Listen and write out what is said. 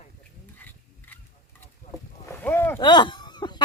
เออ